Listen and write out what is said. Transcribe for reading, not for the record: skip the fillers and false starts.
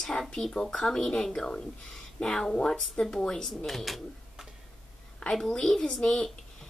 Have people coming and going. Now, what's the boy's name? I believe his name.